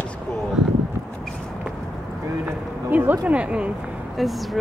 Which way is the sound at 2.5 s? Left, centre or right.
Right.